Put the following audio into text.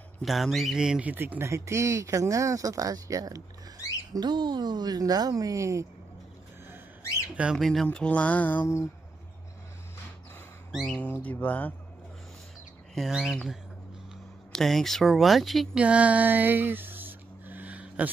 Dami din, hitik na hitik. Hanggang sa taas yan. Doon, dami. Dami ng plum. Di ba? Yan. Thanks for watching, guys.